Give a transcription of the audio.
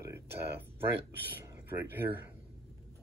Ty France right here.